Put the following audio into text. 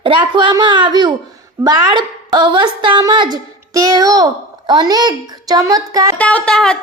રાખવામાં આવ્યું. બાળ અવસ્થામાં જ તેઓ અનેક ચમત્કાર બતાવતા હતા.